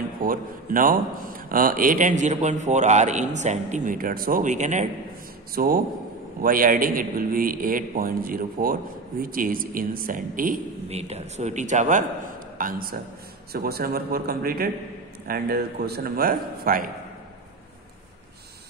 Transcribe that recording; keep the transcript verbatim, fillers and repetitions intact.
four. Now uh, eight and zero point four are in centimeter, so we can add. So by adding it will be eight point zero four, which is in centimeter. So it is our answer. So question number four completed, and uh, question number five.